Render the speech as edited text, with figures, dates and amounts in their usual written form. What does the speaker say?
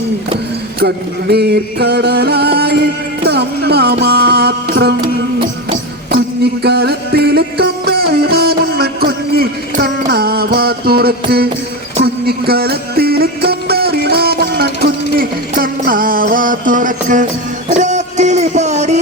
കണ്ണീർ കടലായി തമ്മ മാത്രം. കുഞ്ഞിക്കലത്തിൽ കമ്പേറി മാമുണ്ണൻ കുഞ്ഞി കണ്ണാവാ തുറക്ക്. കുഞ്ഞിക്കലത്തിൽ കമ്പേറി മാമുണ്ണൻ കുഞ്ഞി കണ്ണാവാ തുറക്ക്. രാക്കിളി പാടി.